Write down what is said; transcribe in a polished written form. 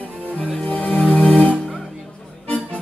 (no speech)